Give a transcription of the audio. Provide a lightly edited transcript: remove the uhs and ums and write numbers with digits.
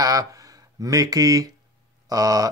Mickey.